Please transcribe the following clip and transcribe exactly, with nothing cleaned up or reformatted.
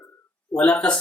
Wala kasi.